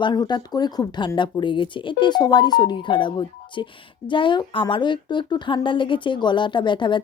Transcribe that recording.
আবার হঠাৎ করে খুব ঠান্ডা পড়ে গেছে, এতে সবারই শরীর খারাপ হচ্ছে। যাই হোক, আমারও একটু একটু ঠান্ডা লেগেছে, গলাটা ব্যথা ব্যথা।